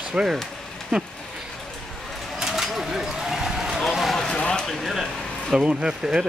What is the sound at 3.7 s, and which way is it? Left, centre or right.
Run, centre.